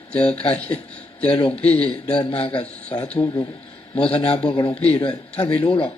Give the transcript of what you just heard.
เจอใคร เจอหลวงพี่เดินมากับสาธุโมทนาบุญกับหลวงพี่ด้วย ท่านไม่รู้หรอก